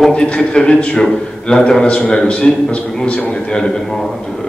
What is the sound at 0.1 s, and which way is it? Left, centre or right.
A man's voice, left.